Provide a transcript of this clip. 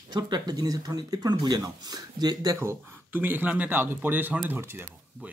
ছোট্ট একটা জিনিস একটুখানি বুঝে নাও যে দেখো তুমি এখানে আমি একটা পর্যায় সারণী ধরছি, দেখো বইয়ে।